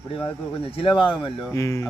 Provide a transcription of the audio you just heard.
இப்படி அதுக்கு கொஞ்சம் சிலவாகுமல்லோ.